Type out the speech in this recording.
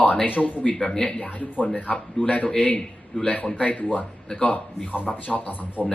ในช่วงโควิดแบบนี้อยากให้ทุกคนนะครับดูแลตัวเอง ดูแลคนใกล้ตัว แล้วก็มีความรับผิดชอบต่อสังคม